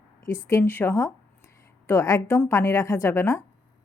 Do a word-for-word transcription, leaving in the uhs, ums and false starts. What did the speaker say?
Skin সহ। তো একদম পানি রাখা যাবে না।